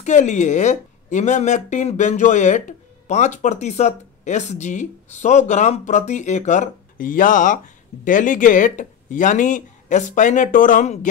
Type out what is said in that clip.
इसके लिए इमेमेक्टिन benzoate 5% SG 100 ग्राम प्रति एकड़ या डेलीगेट यानी स्पाइनेटोरम